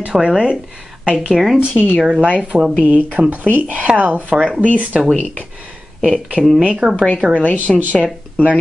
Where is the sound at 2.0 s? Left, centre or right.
Right.